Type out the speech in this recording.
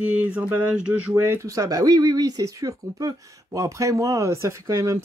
Des emballages de jouets, tout ça. Bah oui, c'est sûr qu'on peut. Bon, après, moi, ça fait quand même un petit